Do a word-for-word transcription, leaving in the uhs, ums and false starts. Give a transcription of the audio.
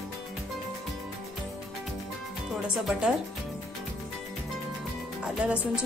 थोडंसं बटर, आलं लसूणची.